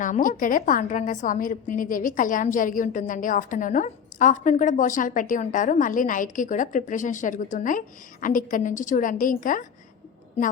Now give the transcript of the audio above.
ఇక్కడే పాండురంగ స్వామి రుక్మిణీదేవి కళ్యాణం జరిగి ఉంటుందండి. ఆఫ్టర్నూన్ కూడా భోజనాలు పెట్టి ఉంటారు. మళ్ళీ నైట్కి కూడా ప్రిపరేషన్స్ జరుగుతున్నాయి. అండ్ ఇక్కడ నుంచి చూడండి ఇంకా.